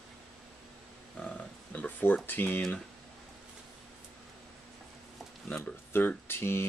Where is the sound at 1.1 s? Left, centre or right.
Centre.